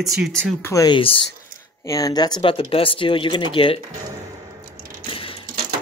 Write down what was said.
Gets you two plays, and that's about the best deal you're going to get.